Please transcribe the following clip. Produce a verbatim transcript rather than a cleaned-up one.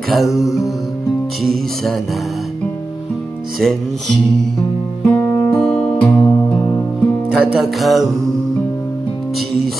う小さな戦士、戦う小